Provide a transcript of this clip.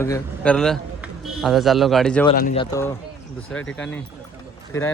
करलं. आता चाललो गाडीजवळ आणि जातो दुसऱ्या ठिकाणी फिरायला.